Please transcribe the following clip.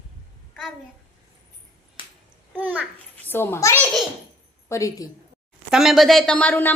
કાવ્યા. ઉમા. સોમા. પરિધિ. પરિધિ. તમે બધાય તમારું નામ.